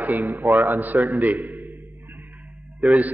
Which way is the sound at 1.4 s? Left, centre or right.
Right.